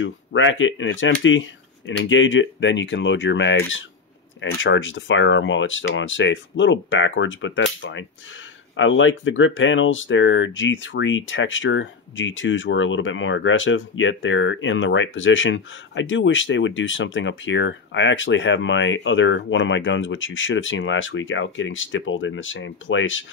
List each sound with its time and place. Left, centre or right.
0.0 s speech: left